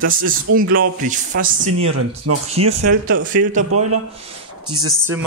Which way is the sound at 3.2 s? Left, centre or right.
Right.